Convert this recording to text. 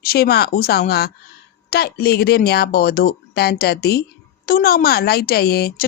ရှေ့မှဦးဆောင်ကာတိုက်လှေကားထစ်များပေါ်သို့တန်းတက်သည်။သူ့နောက်မှလိုက်တက်ရင်း။